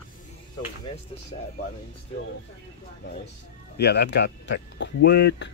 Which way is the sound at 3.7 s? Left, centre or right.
Left.